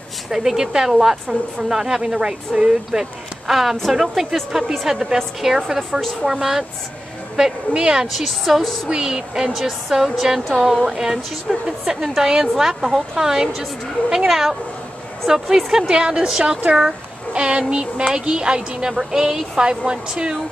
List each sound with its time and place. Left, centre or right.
0.3 s a woman's voice: centre
5.9 s a woman's voice: centre
6.2 s a woman's voice: centre
7.7 s speech: right
8.3 s a woman's voice: centre
8.8 s speech: centre
9.5 s a woman's voice: centre